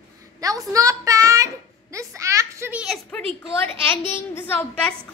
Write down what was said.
That was not bad. This actually is pretty good ending. This is our best.